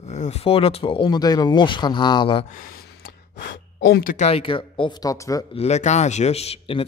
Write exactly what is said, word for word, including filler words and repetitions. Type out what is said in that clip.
Voordat we onderdelen los gaan halen. Om te kijken of dat we lekkages in het